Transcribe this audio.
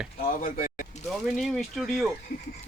আবার। ডমিনিম স্টুডিও।